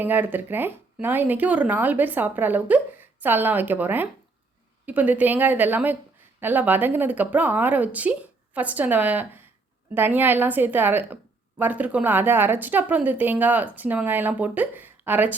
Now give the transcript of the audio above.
தேங்காய் எடுத்துருக்கிறேன். நான் இன்றைக்கி ஒரு 4 பேர் சாப்பிட்ற அளவுக்கு சால்னா வைக்க போகிறேன். இப்போ இந்த தேங்காய் இதெல்லாமே நல்லா வதங்கினதுக்கப்புறம் ஆற வச்சு ஃபஸ்ட்டு அந்த தனியா எல்லாம் சேர்த்து வறுத்துருக்கோம்ல, அதை அரைச்சிட்டு அப்புறம் இந்த தேங்காய் சின்ன வெங்காயம் எல்லாம் போட்டு அரைச்சி.